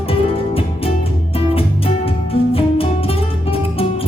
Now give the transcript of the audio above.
(no speech)